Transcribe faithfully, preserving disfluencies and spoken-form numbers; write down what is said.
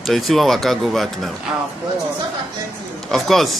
So you still wan waka go back now? Ah, of course. Of course.